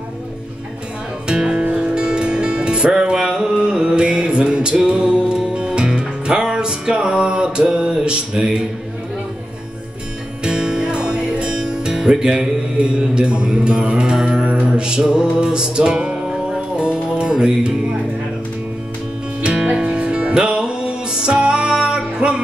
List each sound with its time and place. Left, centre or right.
1.2 s music: right
10.4 s music: right
12.1 s mantra: right
14.4 s mantra: right
16.3 s music: right
19.4 s music: right